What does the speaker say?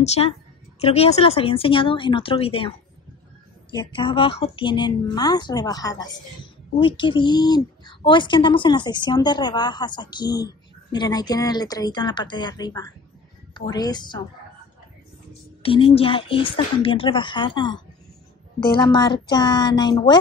Creo que ya se las había enseñado en otro video. Y acá abajo tienen más rebajadas. Uy, qué bien. Oh, es que andamos en la sección de rebajas aquí. Miren, ahí tienen el letrerito en la parte de arriba. Por eso. Tienen ya esta también rebajada. De la marca Nine West.